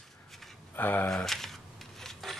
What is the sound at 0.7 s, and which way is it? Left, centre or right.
Speech, left.